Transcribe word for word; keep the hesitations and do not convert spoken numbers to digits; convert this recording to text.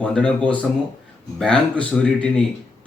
పొందడం కోసము బ్యాంకు షూరిటీని.